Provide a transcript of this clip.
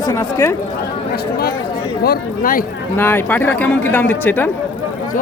আজকে? নাই। নাই। পাটিরা কেমন কি দাম দিচ্ছে এটা?